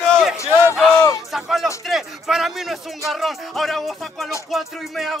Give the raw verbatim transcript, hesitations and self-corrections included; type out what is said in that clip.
¡Tiempo! Saco a los tres, para mí no es un garrón. Ahora vos saco a los cuatro y me hago.